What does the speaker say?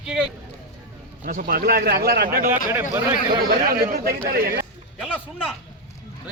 ಸ್ವಲ್ಪ ಅಗಲ ಆಗ್ರಿ, ಅಗಲ ಅಡ್ಡ ತೆಗಿತಾರೆ. ಎಲ್ಲ ಸುಣ್ಣ.